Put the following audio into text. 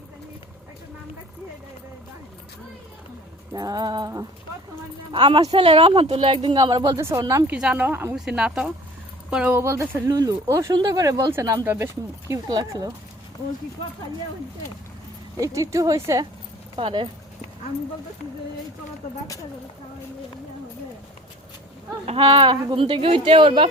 আমার ছেলে রহমতুল্লাহ একদিন আমার বলতেছে ওর নাম কি জানো? আমি বলছি না তো। পরে ও বলতেছে লুলু। ও সুন্দর করে বলছে নামটা, বেশ কিউট লাগছিল। একটু একটু হয়েছে পারে। আমি বলতেছি যে এই কলা তো বাচ্চা করে খাওয়াইলে ইয়া হবে। হ্যাঁ, ঘুম থেকে উঠে ওর বাপ।